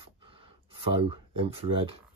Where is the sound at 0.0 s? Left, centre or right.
Centre.